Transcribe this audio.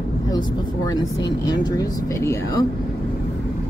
House before in the St. Andrews video.